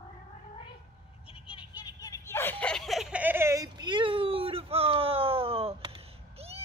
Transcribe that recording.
Get it, get it, get it, get it. Yay! Beautiful.